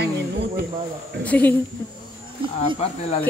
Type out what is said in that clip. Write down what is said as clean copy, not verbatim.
Inútil. Sí. Aparte de la